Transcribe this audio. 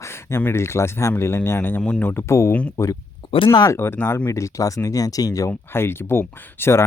ഞാൻ middle class ഫാമിലിയിൽ തന്നെയാണ്. ഞാൻ മുന്നോട്ട് പോവും. ഒരു നാൾ മിഡിൽ ക്ലാസ്സിൽ നിന്ന് ഞാൻ ചേഞ്ച് ആവും, ഹൈയിലേക്ക് പോവും, ഷുവറാണ്.